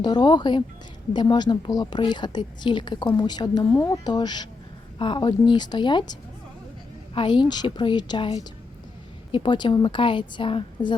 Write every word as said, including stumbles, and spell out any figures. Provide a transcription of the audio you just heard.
Дороги, де можна було проїхати тільки комусь одному, тож одні стоять, а інші проїжджають. І потім вмикається.